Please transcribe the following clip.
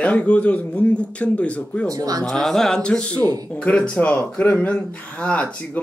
아니 그저 문국현도 있었고요. 뭐 많아요. 안철수. 그렇죠. 그러면 다 지금.